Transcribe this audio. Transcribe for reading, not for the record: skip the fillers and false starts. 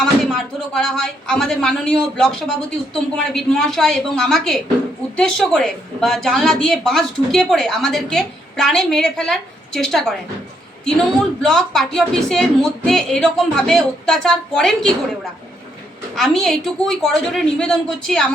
আমাকে মারধরও করা হয়। আমাদের মাননীয় ব্লক সভাপতি উত্তম কুমার বিট মহাশয় এবং আমাকে উদ্দেশ্য করে বা জানলা দিয়ে বাঁশ ঢুকিয়ে পড়ে আমাদেরকে প্রাণে মেরে ফেলার চেষ্টা করেন। তৃণমূল ব্লক পার্টি অফিসের মধ্যে এরকমভাবে অত্যাচার করেন কি করে ওরা? আমি এইটুকুই করজোড়ে নিবেদন করছি।